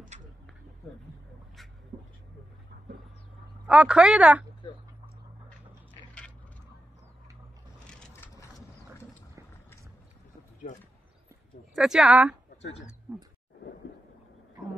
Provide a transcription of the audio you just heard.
哦，可以的。再见啊。再见。